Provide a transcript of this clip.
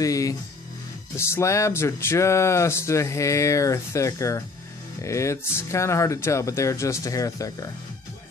See, the slabs are just a hair thicker. It's kind of hard to tell, but they're just a hair thicker.